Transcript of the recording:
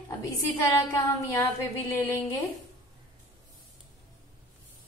अब इसी तरह का हम यहाँ पे भी ले लेंगे।